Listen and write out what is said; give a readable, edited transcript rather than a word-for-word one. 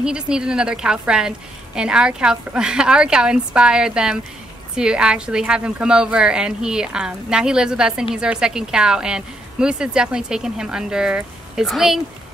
He just needed another cow friend, and our cow inspired them to actually have him come over, and he now he lives with us, and he's our second cow, and Moose has definitely taken him under his wing.